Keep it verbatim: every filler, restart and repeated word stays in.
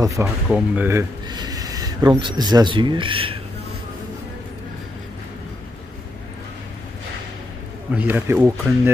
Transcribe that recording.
Vaak om uh, rond zes uur. Maar hier heb je ook een